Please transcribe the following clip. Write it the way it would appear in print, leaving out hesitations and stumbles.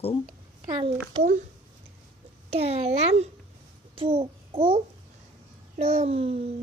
Rangkum dalam buku.